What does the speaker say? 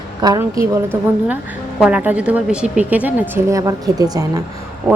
কারণ কি বলো তো বন্ধুরা, কলাটা যদি আবার বেশি পেকে যায় না, ছেলে আবার খেতে চায় না। ও।